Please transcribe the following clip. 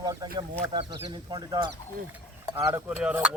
ಹೋಗ್ದಂಗೆ 36 ಸೊಸೆ ನಿಂತ್ಕೊಂಡಿದ್ದ. ಆಡು ಕುರಿಯವರು.